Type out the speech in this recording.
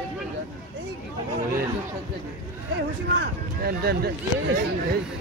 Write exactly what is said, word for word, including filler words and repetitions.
Well. দেন দেন দেন।